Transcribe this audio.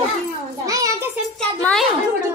ମାଇଁ।